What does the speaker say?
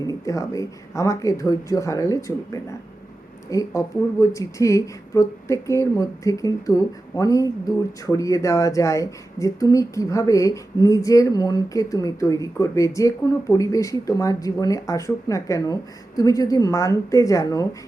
নিতে হবে, আমাকে ধৈর্য হারালে চলবে না। এই অপূর্ব চিঠি প্রত্যেকের মধ্যে কিন্তু অনেক দূর ছড়িয়ে দেওয়া যায় যে তুমি কিভাবে নিজের মনকে তুমি তৈরি করবে। যে কোনো পরিবেশই তোমার জীবনে আসুক না কেন, তুমি যদি মানতে জানো।